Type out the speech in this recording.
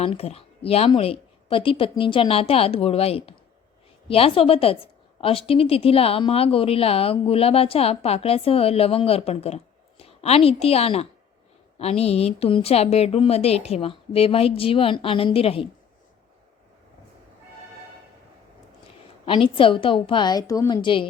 करा. यामुळे पती पत्नीच्या नात्यात गोडवा येतो. यासोबतच अष्टमी तिथीला महागौरीला गुलाबाच्या पाकळ्यासह लवंग अर्पण करा आणि ती आणा आणि तुमच्या बेडरूममध्ये ठेवा. वैवाहिक जीवन आनंदी राहील. आणि चौथा उपाय तो म्हणजे.